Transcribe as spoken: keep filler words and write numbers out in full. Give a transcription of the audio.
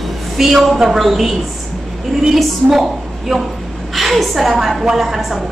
Feel the release. I-release mo yung, ay, salamat, wala ka na sa buhay.